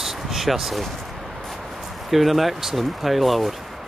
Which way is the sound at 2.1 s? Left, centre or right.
Centre.